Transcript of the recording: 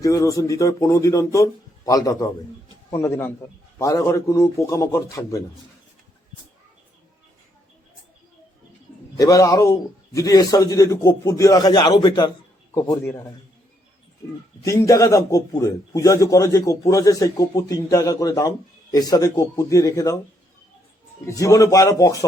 রসুন দিতে হবে, 15 দিন অন্তর পাল্টাতে হবে। 15 দিন অন্তর। পায়রা ঘরে কোনো পোকামাকড় থাকবে না। এবার আরো যদি এর সাথে যদি একটু কর্পূর দিয়ে রাখা যায় আরো বেটার। কর্পূর দিয়ে রাখা যায়। 3 টাকা দাম কর্পূরের, পূজা যে করো যে কর্পূর আছে সেই কর্পূর 3 টাকা করে দাম, এর সাথে কর্পূর দিয়ে রেখে দাও, জীবনে পায়রা পক্স।